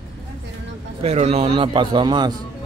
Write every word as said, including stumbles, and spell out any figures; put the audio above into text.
Pero no, no pasó a más.